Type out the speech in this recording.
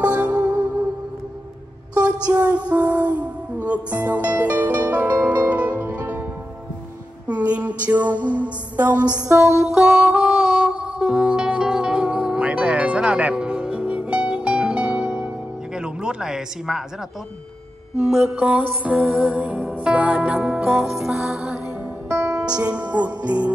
Manh có chơi vơi ngược dòng đời, nghìn trùng dòng sông có. Máy về rất là đẹp. Những cái lúm lút này xi mạ rất là tốt. Mưa có rơi và nắng có phai trên cuộc tình.